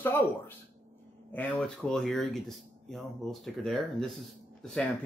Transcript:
Star Wars. And what's cool here, you get this, you know, little sticker there, and this is the Sand.